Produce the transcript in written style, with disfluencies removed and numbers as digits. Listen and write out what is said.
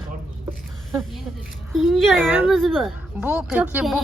İkinci ayağımız bu. Bu peki bu.